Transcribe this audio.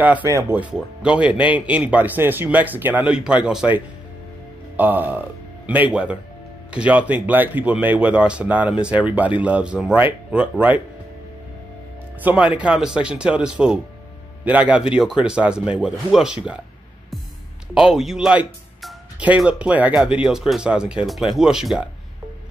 Guy fanboy for? Go ahead, name anybody. Since you Mexican, I know you probably gonna say Mayweather, because y'all think black people and Mayweather are synonymous. Everybody loves them, right? Right? Somebody in the comment section tell this fool that I got video criticizing Mayweather. Who else you got? Oh, you like Caleb Plant. I got videos criticizing Caleb Plant. Who else you got?